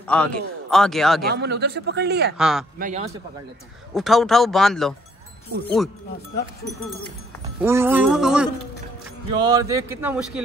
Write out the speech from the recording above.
आ गया, आ गया, आ गया। मामू ने उधर से पकड़ लिया है। हाँ। मैं यहाँ से पकड़ लेता हूँ। उठाओ उठाओ, बांध लो। उई उई उई उई। यार देख कितना मुश्किल।